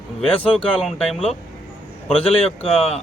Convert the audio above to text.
వేసవికాలం టైంలో ప్రజల యొక్క